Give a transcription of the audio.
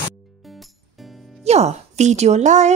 Ja, Video läuft.